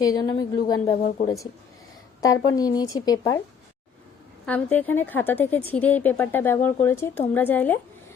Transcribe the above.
সেই জন্য আমি গ্লুগান ব্যবহার করেছি। তারপর নিয়ে নিয়েছি পেপার। আমি তো এখানে খাতা থেকে ছিঁড়ে এই পেপারটা ব্যবহার করেছি, তোমরা চাইলে